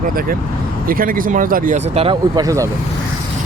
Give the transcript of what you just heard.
আপনারা দেখেন এখানে কিছু মানুষ দাঁড়িয়ে আছে, তারা ওই পাশে যাবে।